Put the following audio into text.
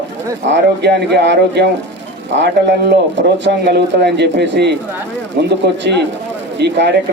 ఆరోగ్యానికి ఆరోగ్యం, ఆటలలో ప్రోత్సాహం కలుగుతుందని చెప్పేసి ముందుకొచ్చి ఈ కార్యక్రమం.